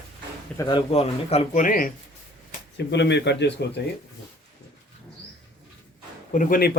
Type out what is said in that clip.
ఇట్లా కలుపుకోవాలండి. కలుపుకొని సింపుల్గా మీరు కట్ చేసుకోవచ్చు. కొన్ని కొన్ని.